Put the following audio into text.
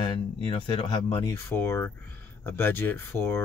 And, you know, if they don't have money for a budget for